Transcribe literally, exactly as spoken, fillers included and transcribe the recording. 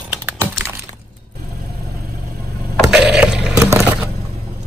(no speech)